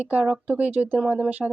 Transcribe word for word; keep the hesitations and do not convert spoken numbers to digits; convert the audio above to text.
রক্তক্ষয়ী যুদ্ধের মাধ্যমে স্বাধীন।